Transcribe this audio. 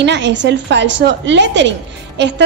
Es el falso lettering. Esta